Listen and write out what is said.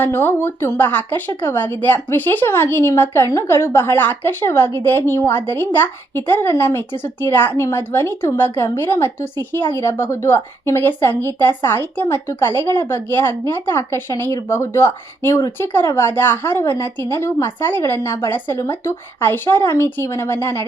ನೋವು ತುಂಬಾ ಆಕರ್ಷಕವಾಗಿದೆ. ವಿಶೇಷವಾಗಿ ನಿಮ್ಮ ಕಣ್ಣುಗಳು ಬಹಳ ಆಕರ್ಷಕವಾಗಿದೆ. ನೀವು ಅದರಿಂದ ಇತರರನ್ನ ಮೆಚ್ಚಿಸುತ್ತೀರಾ. ನಿಮ್ಮ ಧ್ವನಿ ತುಂಬಾ ಗಂಭೀರ ಮತ್ತು ಸಿಹಿಯಾಗಿರಬಹುದು. ನಿಮಗೆ ಸಂಗೀತ, ಸಾಹಿತ್ಯ ಮತ್ತು ಕಲೆಗಳ ಬಗ್ಗೆ ಅಜ್ಞಾತ ಆಕರ್ಷಣೆ ಇರಬಹುದು. ನೀವು ರುಚಿಕರವಾದ ಆಹಾರವನ್ನು ತಿನ್ನಲು, ಮಸಾಲೆಗಳನ್ನು ಬಳಸಲು ಮತ್ತು ಐಷಾರಾಮಿ ಜೀವನವನ್ನು.